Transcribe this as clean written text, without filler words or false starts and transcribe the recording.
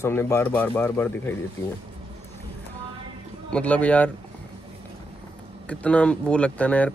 सामने बार बार बार बार दिखाई देती हैं। मतलब यार कितना वो लगता है ना यार।